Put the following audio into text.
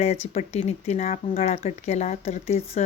गळ्याची पट्टी निघते ना, आपण गळा कट केला तर तेच.